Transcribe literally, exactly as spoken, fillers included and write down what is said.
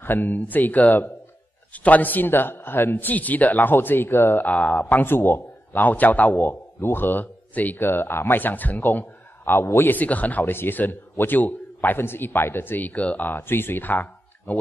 很这个专心的、很积极的，然后这个啊帮助我，然后教导我如何这个啊迈向成功啊。我也是一个很好的学生，我就百分之一百的这一个啊追随他。我。